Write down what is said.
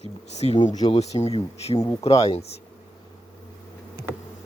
Сильну бджолосім'ю, чим в Українці.